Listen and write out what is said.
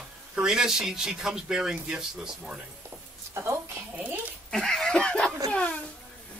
Karina, she comes bearing gifts this morning. Okay.